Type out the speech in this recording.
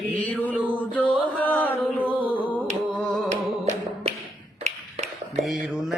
వీరులు జోహారులు. మీరు.